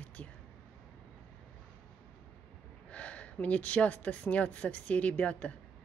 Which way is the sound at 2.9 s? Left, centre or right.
Centre.